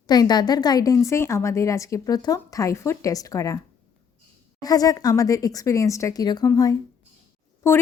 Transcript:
তাই দাদার গাইডেন্সেই আমাদের আজকে প্রথম Thai food test করা। দেখা যাক আমাদের এক্সপিরিয়েন্সটা কীরকম হয়।